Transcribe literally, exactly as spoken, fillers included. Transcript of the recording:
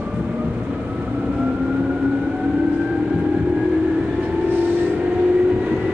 (no speech)